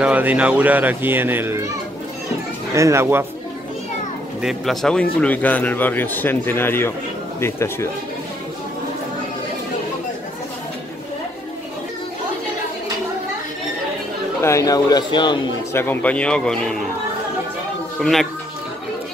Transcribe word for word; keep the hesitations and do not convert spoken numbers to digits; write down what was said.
Acaba de inaugurar aquí en el en la U A F de Plaza Huincul, ubicada en el barrio Centenario de esta ciudad. La inauguración se acompañó con un, con una